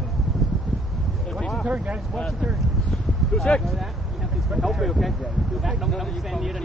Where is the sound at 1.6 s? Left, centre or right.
Right.